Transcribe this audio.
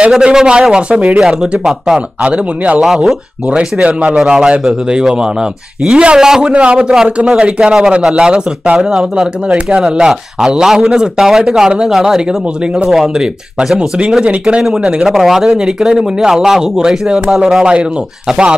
ഏകദൈവമായ വർഷം AD 610 ആണ്. അതിന് മുന്നേ അള്ളാഹു ഖുറൈശി ദേവന്മാരിൽ ഒരാളായ ബഹുദൈവമാണ്. ഈ അള്ളാഹുവിന്റെ നാമത്തിൽ അറുക്കുന്നത് കഴിക്കാനാ പറയുന്നത്, അല്ലാതെ സൃഷ്ടാവിന്റെ നാമത്തിൽ അറുക്കുന്നത് കഴിക്കാനല്ല. അള്ളാഹുവിനെ സൃഷ്ടാവായിട്ട് കാണുന്നതും കാണാതിരിക്കുന്നത് മുസ്ലിങ്ങളുടെ സ്വാതന്ത്ര്യം. പക്ഷെ മുസ്ലിങ്ങൾ ജനിക്കണതിന് മുന്നേ, നിങ്ങളുടെ പ്രവാചകൻ ജനിക്കണതിന് മുന്നേ അള്ളാഹു ഖുറൈശി ദേവന്മാരിൽ ഒരാളായിരുന്നു. അപ്പൊ